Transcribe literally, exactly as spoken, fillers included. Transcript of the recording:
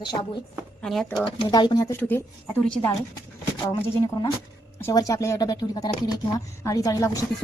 शाबू आहे आणि यात अ, मी डाळी पण ह्यातच ठेवते. या तुरीची डाळ आहे, अ, म्हणजे जेणेकरून ना अशा वरच्या आपल्या डब्यात ठेवली का त्याला किडे किंवा आळी जाळी लागू शकते.